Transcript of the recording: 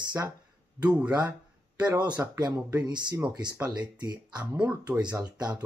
Dura, però sappiamo benissimo che Spalletti ha molto esaltato.